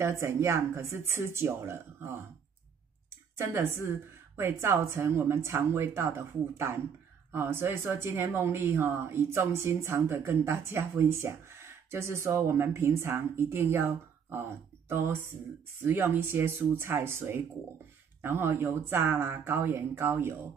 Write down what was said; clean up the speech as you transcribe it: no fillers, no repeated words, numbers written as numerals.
得怎样，可是吃久了啊，真的是会造成我们肠胃道的负担哦。所以说今天梦丽以重心长的跟大家分享，就是说我们平常一定要多食用一些蔬菜水果，然后油炸啦、高盐高油。